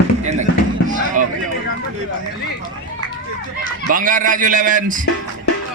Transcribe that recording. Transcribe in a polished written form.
ఎందుకు? ఓకే. బంగారు రాజు 11.